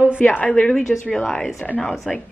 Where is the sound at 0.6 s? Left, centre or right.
Centre.